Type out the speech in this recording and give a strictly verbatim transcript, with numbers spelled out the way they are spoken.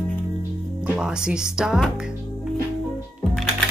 Glossy stock.